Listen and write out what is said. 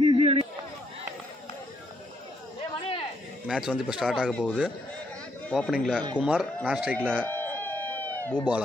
Match வந்து இப்போ start ஆக போகுது. ஓப்பனிங்கில் குமார், நான் ஸ்ட்ரைக்கில் பூபாலன்.